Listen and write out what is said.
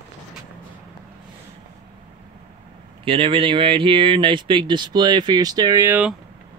Get everything right here. Nice big display for your stereo.